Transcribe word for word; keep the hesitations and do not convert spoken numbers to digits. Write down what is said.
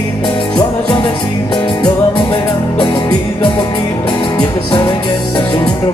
Suave, suavecito, lo vamos pegando poquito a poquito. Y es que esa belleza es un